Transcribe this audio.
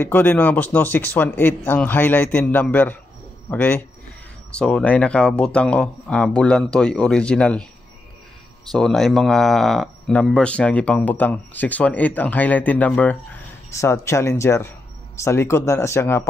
Likod din mga boss no, 618 ang highlighted number. Okay? So naay nakabutang oh, Bulantoy original. So naay mga numbers nga gipangbutang. 618 ang highlighted number sa Challenger. Sa likod na siya nga.